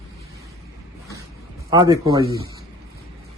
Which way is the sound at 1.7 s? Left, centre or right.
Centre.